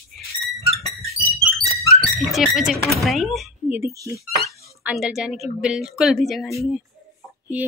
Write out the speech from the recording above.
चेपो चेपो हो रहा है। ये देखिए अंदर जाने की बिल्कुल भी जगह नहीं है। ये।